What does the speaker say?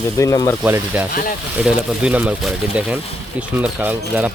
যে 2 নম্বর কোয়ালিটিটা আছে, এটা হলো আপনার 2 নম্বর কোয়ালিটি। দেখেন কি সুন্দর কালার। যারা